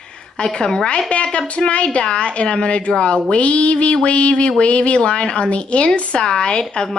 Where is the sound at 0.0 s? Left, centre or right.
Left.